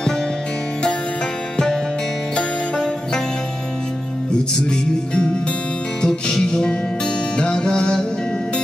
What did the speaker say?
移りゆく時の流れ。